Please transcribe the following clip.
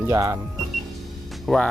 ญาณ ว่า